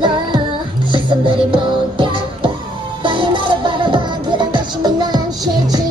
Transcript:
시선들이 모여 빨리 나를 바라봐. 그런 관심이 난 싫지.